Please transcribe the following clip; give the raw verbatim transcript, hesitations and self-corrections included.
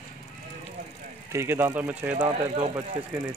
ठीक है, दांतों में छः दांत है, दो बच्चे इसके नीचे।